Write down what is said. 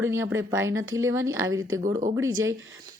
ગોળની આપણે પાઈ નથી લેવાની, આવી રીતે ગોળ ઓગળી જાય.